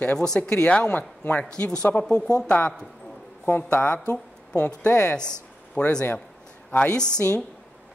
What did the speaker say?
É você criar um arquivo só para pôr o contato. Contato.ts, por exemplo. Aí sim.